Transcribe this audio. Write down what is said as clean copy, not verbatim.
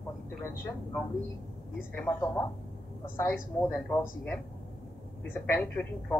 For intervention, normally is hematoma, a size more than 12 cm. It's a penetrating trauma.